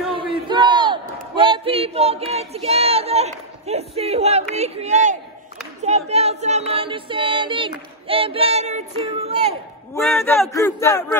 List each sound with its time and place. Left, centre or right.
0.1 s battle cry: centre
5.9 s a sound: right
9.0 s speech: centre
9.9 s speech: centre